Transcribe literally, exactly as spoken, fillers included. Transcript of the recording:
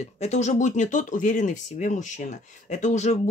Это уже будет не тот уверенный в себе мужчина. Это уже